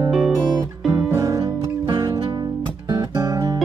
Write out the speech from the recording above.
(no speech)